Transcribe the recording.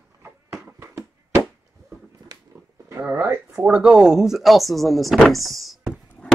All right, 4 to go. Who else is in this case?